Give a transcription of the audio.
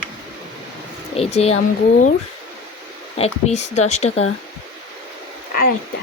এই যে আমগুড়, এক পিস 10 টাকা। আর একটা।